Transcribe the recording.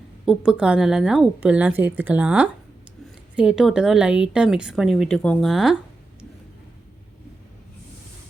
உப்பு காணலைன்னா உப்பு எல்லாம் சேர்த்துக்கலாம். சேர்த்து ஒரு தடவை லைட்டாக மிக்ஸ் பண்ணி விட்டுக்கோங்க.